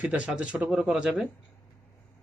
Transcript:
ফিতার সাহায্যে ছোট বড় করা যাবে।